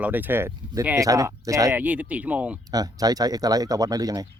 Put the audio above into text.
เราได้แช่ได้ใช้ไหมได้ใช้ แค่24 ชั่วโมง ใช้เอ็กตาไลท์เอ็กตาวัตไหมหรือยังไง?